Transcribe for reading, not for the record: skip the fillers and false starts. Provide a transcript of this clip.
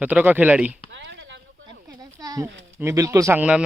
खतरो का खिलाडी. मी बिलकुल सांगणार.